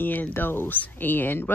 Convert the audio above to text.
And those and